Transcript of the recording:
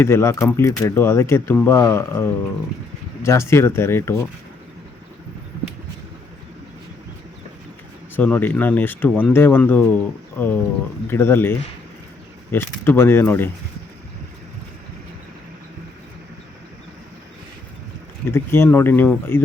ಇದೆಯಲ್ಲ complete red, ಅದಕ್ಕೆ ತುಂಬ ಜಾಸ್ತಿ ಇರುತ್ತೆ ರೇಟು. ಸೊ ನೋಡಿ, ನಾನು ಎಷ್ಟು ಒಂದೇ ಒಂದು ಗಿಡದಲ್ಲಿ ಎಷ್ಟು ಬಂದಿದೆ ನೋಡಿ. ಇದಕ್ಕೇನು ನೋಡಿ ನೀವು ಇದು.